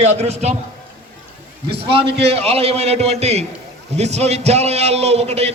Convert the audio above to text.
అదృష్టం. విశ్వానికే ఆలయమైనటువంటి విశ్వవిద్యాలయాల్లో ఒకటైన.